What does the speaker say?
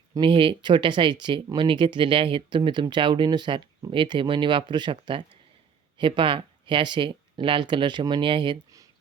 मी हे छोट्या साईजचे मणी घेतलेले आहेत, तुम्ही तुमच्या आवडीनुसार येथे मणी वापरू शकता. हे पहा, हे असे लाल कलरचे मणी आहेत.